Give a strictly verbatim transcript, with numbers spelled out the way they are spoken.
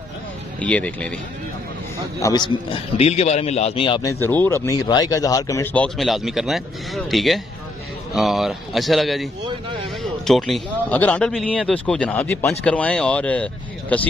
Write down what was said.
ये देख लें जी। अब इस डील के बारे में लाजमी आपने ज़रूर अपनी राय का इजहार कमेंट्स बॉक्स में लाजमी करना है, ठीक है। और अच्छा लगा जी टोटली। अगर आंडल भी लिए हैं तो इसको जनाब जी पंच करवाएं और कसी।